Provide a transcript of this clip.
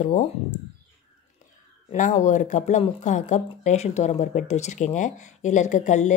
நான் ஒரு கப்பில் 3/4 கப் ரேஷன் துவரம்பருப்பு எடுத்து வச்சுருக்கேங்க. இதில் இருக்க கல்.